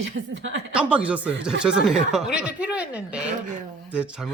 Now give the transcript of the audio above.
깜빡 잊었어요. 죄송해요. 우리도 필요했는데. 그러게요. 네, 잘못.